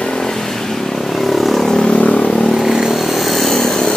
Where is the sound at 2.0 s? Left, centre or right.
Left.